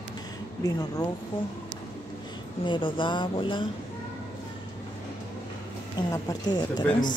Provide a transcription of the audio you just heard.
Vino rojo, Nero d'Avola. En la parte de atrás.